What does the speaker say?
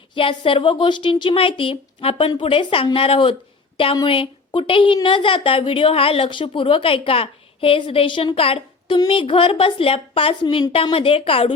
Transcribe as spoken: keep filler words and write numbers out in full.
या सर्व गोष्टींची माहिती आपण पुढे सांगणार आहोत, त्यामुळे कुठेही न जाता व्हिडिओ हा लक्षपूर्वक ऐका. हे रेशन कार्ड तुम्ही घर बसल्या पाच मिनिटांमध्ये काढू.